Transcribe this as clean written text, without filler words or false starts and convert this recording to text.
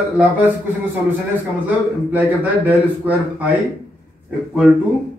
Laplace equation का solution है, इसका मतलब इंप्लाई करता है del square phi equal to।